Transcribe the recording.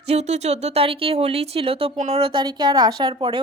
যেহেতু 14 তারিখে হোলি ছিল, তো 15 তারিখে আর আসার পরে।